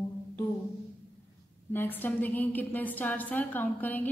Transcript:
2। Next हम देखेंगे कितने स्टार्स हैं, काउंट करेंगे।